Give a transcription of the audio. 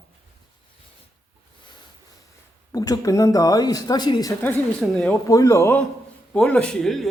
북쪽 베란다. 이 세탁실이 있었네요. 보일러실.